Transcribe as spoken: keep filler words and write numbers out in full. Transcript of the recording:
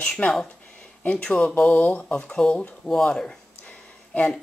Schmelt into a bowl of cold water and